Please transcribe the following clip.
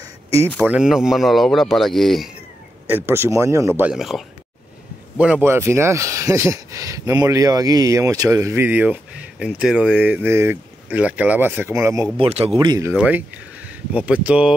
Y ponernos mano a la obra para que el próximo año nos vaya mejor. Bueno, pues al final nos hemos liado aquí y hemos hecho el vídeo entero de las calabazas, como las hemos vuelto a cubrir, ¿lo veis? Hemos puesto